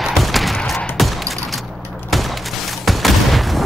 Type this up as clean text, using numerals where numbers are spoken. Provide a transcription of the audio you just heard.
(no speech)